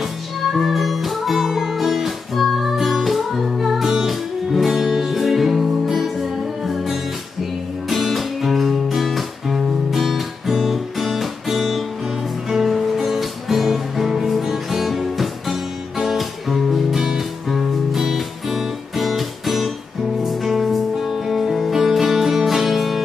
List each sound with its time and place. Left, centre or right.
0.0 s music: centre